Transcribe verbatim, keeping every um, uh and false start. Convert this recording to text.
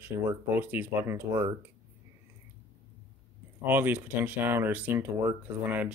Actually work. Both these buttons work. All these potentiometers seem to work because when I